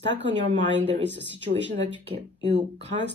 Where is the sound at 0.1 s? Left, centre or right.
Right.